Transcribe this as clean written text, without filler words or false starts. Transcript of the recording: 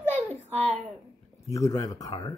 Drive a car. You could drive a car?